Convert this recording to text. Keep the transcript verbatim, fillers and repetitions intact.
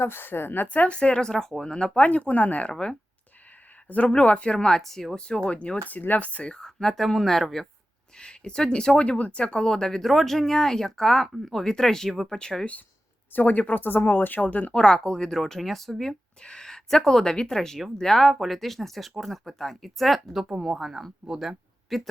Все. На це все і розраховано. На паніку, на нерви. Зроблю афірмацію ось сьогодні, оці для всіх, на тему нервів. І сьогодні, сьогодні буде ця колода відродження, яка. О, вітражів, вибачаюсь. Сьогодні просто замовила ще один оракул відродження собі. Це колода вітражів для політичних цих шкурних питань. І це допомога нам буде.